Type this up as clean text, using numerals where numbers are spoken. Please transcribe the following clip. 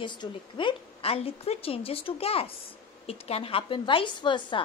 To liquid and liquid changes to gas. It can happen vice versa.